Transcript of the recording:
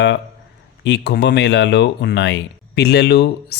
ఈ కుంభమేళాలో ఉన్నాయి. పిల్లలు.